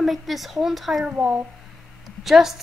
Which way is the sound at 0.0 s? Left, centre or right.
Centre.